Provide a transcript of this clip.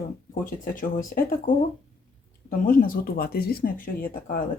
Хочеться чогось етакого, то можна зготувати. Звісно, якщо є така